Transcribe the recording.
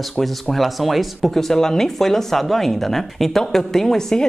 Coisas com relação a isso, porque o celular nem foi lançado ainda, né? Então eu tenho esse